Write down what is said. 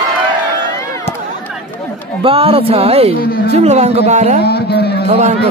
12 छ है, जुम्लाबाङको 12, थबाङको।